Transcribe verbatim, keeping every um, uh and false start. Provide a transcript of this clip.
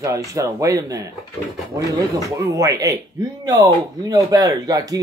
You just gotta wait a minute. What are you looking for? Wait, hey, you know, you know better. You gotta give